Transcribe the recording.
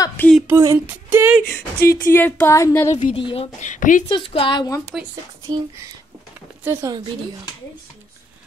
People, in today GTA 5 another video. Please subscribe. 1.16. This on video.